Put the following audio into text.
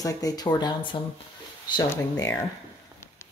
Like they tore down some shelving there.